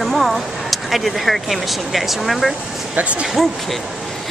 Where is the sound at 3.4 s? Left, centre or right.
Centre.